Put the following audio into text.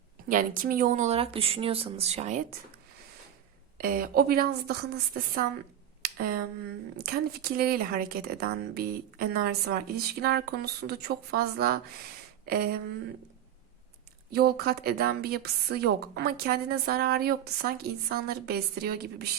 Yani kimi yoğun olarak düşünüyorsanız şayet, o biraz daha nasıl desem kendi fikirleriyle hareket eden bir enerjisi var. İlişkiler konusunda çok fazla yol kat eden bir yapısı yok. Ama kendine zararı yoktu. Sanki insanları bezdiriyor gibi bir şey.